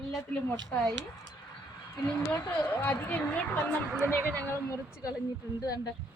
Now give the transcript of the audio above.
എല്ലാത്തിലും മൊട്ടായി. പിന്നെ ഇങ്ങോട്ട് അധികം ഇങ്ങോട്ട് വന്ന ഇതിനെയൊക്കെ ഞങ്ങൾ മുറിച്ച് കളഞ്ഞിട്ടുണ്ട്. കണ്ട.